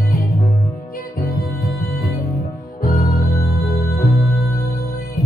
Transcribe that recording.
You're good. Oh.